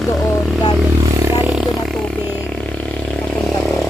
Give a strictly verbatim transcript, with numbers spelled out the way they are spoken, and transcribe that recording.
Doon, galing, galing doon na tubig, papunta doon.